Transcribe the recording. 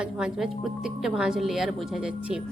ভাঁজ ভাঁজ প্রত্যেকটা ভাঁজ লেয়ার বোঝা যাচ্ছে।